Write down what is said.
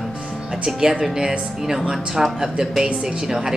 togetherness, you know, on top of the basics, you know, how to